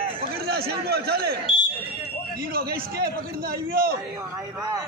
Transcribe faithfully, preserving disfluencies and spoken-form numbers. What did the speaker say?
पकड़ना सही में चले तीन हो गए इसके, पकड़ना आई।